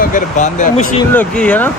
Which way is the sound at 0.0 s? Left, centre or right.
Left.